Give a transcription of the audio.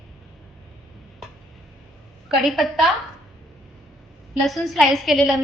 कढीपत्ता, लसूण स्लाइस केलेला.